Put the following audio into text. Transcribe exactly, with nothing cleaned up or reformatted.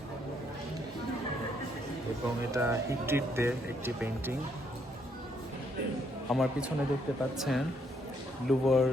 এবং এটা হিট্টিটদের একটি পেন্টিং। আমার পিছনে দেখতে পাচ্ছেন লুভর।